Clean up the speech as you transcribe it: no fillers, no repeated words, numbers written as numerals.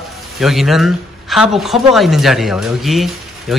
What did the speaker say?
여기는 하부 커버가 있는 자리예요. 여기.